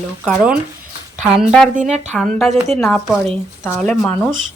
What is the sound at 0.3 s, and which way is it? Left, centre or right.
Speech, centre.